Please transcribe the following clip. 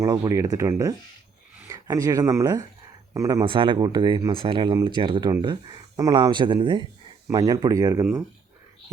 മുളക് പൊടി എടുത്തിട്ടുണ്ട്. അതിനുശേഷം നമ്മൾ നമ്മുടെ മസാല കൂട്ട് മസാലകൾ നമ്മൾ ചേർത്തിട്ടുണ്ട്. നമ്മൾ ആവശ്യത്തിന് മഞ്ഞൾപ്പൊടി ചേർക്കുന്നു.